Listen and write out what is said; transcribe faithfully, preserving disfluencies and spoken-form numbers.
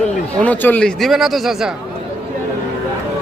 উনচল্লিশ। দিবে না তো চাচা?